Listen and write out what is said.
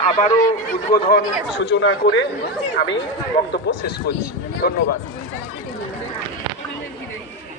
আবারও উদ্বোধন সূচনা করে আমি বক্তব্য শেষ করছি। ধন্যবাদ।